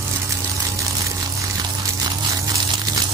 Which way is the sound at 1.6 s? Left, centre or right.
Right.